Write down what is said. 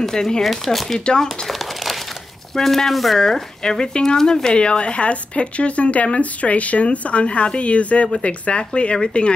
In here, so if you don't remember everything on the video, it has pictures and demonstrations on how to use it with exactly everything.